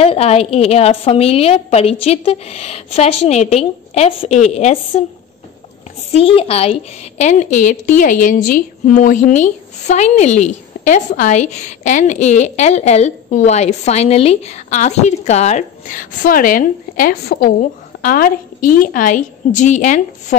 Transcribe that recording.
LIAR familiar परिचित, fascinating FASCINATING Mohini, finally FINALLY finally आखिरकार, foreign FOREIGN।